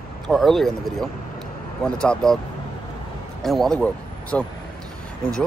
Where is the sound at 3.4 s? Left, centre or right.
Centre.